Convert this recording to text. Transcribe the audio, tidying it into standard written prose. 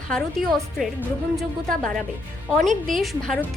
ভারতীয় অস্ত্রের গ্রহণযোগ্যতা বাড়াবে। অনেক দেশ ভারত।